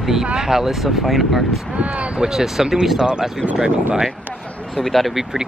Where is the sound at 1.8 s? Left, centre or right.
Right.